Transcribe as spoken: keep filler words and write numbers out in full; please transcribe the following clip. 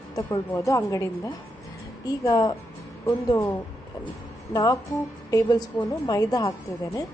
ತಗೊಳ್ಬೋದು ಅಂಗಡಿಯಿಂದ. ಈಗ ಒಂದು ನಾಲ್ಕು ಟೇಬಲ್ ಸ್ಪೂನು ಮೈದಾ ಹಾಕ್ತಿದ್ದೇನೆ.